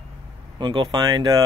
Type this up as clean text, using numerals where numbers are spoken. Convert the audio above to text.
I'm gonna go find